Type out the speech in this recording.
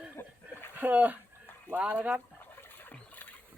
มาแล้วครับ